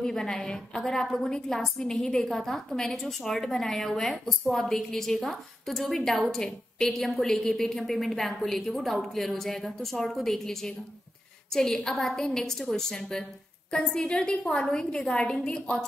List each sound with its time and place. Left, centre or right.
0.0 s a woman's voice: centre